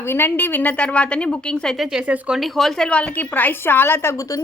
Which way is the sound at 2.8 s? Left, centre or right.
Centre.